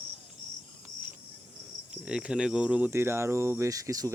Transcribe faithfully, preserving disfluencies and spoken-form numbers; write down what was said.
এইখানে গৌরমতির আরও বেশ কিছু।